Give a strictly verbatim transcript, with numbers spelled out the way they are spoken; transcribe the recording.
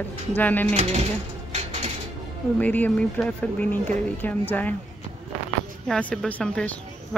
जाने नहीं देंगे और मेरी अम्मी प्रेफर भी नहीं कर रही कि हम जाएं यहाँ से। बस हम फिर।